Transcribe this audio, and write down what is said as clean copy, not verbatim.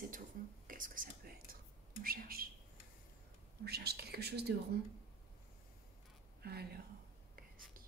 C'est tout rond. Qu'est-ce que ça peut être? On cherche. On cherche quelque chose de rond. Alors, qu'est-ce qui